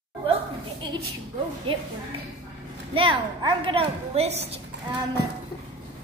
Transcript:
Welcome to H2O Network. Now, I'm gonna list.